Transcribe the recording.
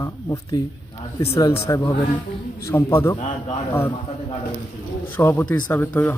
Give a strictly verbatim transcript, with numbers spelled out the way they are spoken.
মুফতি Israel সাহেব হবেন সম্পাদক, আর সভাপতি হিসাবে তো।